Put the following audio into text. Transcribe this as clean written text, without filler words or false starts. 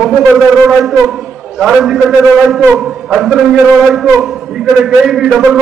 Bazaar road ಆಯ್ತು, ಕಾರಂಜಿಕಟ್ಟೆ road ಆಯ್ತು, ಅಂತರಂಗಿ road ಆಯ್ತು, ಈ ಕಡೆ KEB double.